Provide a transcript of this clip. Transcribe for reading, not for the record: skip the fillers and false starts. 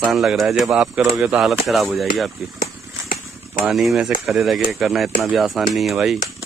आसान लग रहा है, जब आप करोगे तो हालत खराब हो जाएगी आपकी। पानी में से खड़े रह के करना इतना भी आसान नहीं है भाई।